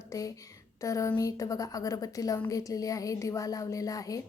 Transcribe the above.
तर मी इथं बघा अगरबत्ती लावून घेतलेली आहे, दिवा लावलेला आहे.